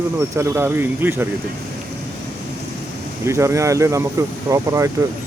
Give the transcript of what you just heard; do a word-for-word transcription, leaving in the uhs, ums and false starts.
എന്ന് വെച്ചാൽ ഇവിടെ ആർക്കും ഇംഗ്ലീഷ് അറിയത്തില്ല. ഇംഗ്ലീഷ് അറിഞ്ഞാലല്ലേ നമുക്ക് പ്രോപ്പറായിട്ട്.